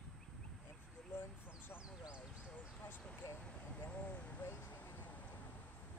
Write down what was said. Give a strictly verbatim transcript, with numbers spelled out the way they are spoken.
And you learn from samurai. So Casper came and the whole racing and everything.